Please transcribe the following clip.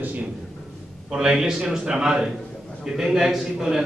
Siempre. Por la Iglesia nuestra Madre, que tenga éxito en el